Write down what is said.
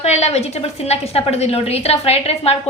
ಎಲ್ಲ ವೆಜಿಟೇಬಲ್ಸ್ ತಿನ್ನಕ್ಕೆ ಇಷ್ಟಪಡೋದಿಲ್ಲ ನೋಡ್ರಿ. ಈ ಥರ ಫ್ರೈಡ್ ರೈಸ್.